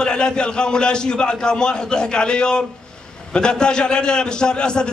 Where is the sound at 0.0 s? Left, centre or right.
Left.